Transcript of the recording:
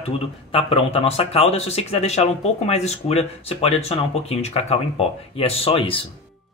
Tudo, tá pronta a nossa calda. Se você quiser deixá-la um pouco mais escura, você pode adicionar um pouquinho de cacau em pó. E é só isso.